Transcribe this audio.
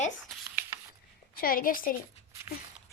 Şöyle göstereyim.